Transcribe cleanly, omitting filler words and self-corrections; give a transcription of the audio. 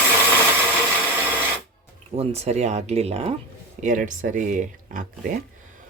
ಒಂದು ಸರಿ ಆಗಲಿಲ್ಲ, ಎರಡು ಸರಿ ಹಾಕಿದೆ.